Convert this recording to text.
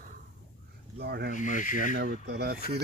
Lord have mercy. I never thought I'd see